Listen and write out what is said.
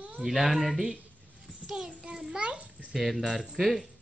இலானடி சேர்ந்தார்க்கு.